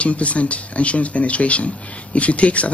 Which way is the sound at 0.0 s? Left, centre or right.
Left.